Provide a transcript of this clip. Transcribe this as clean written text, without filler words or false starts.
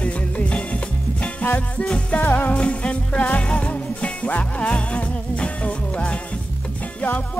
I sit down and cry. Why, oh why? Your